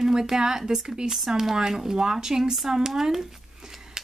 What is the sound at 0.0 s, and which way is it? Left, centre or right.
Speech, centre.